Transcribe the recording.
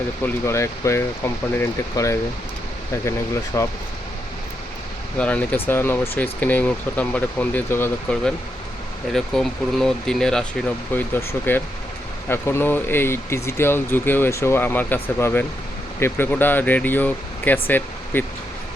পলি করা, এক কোম্পানির ইনটেক করা। এই দেখেন এগুলো সব। যারা নিতে চান অবশ্যই স্ক্রিনে এই হোয়াটসঅ্যাপ নাম্বারে ফোন দিয়ে যোগাযোগ করবেন। এরকম পুরনো দিনের 80-90 দশকের এখনও এই ডিজিটাল যুগেও এসেও আমার কাছে পাবেন tape recorder, radio, cassette.